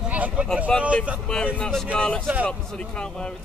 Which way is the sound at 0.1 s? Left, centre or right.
Right.